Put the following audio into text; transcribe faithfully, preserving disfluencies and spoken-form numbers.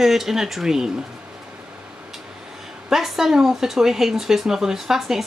Heard in a Dream. Best-selling author Torey Hayden's first novel is fascinating.